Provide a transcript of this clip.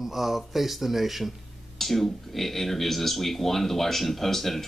Face the Nation. Two interviews this week. One, the Washington Post editorial.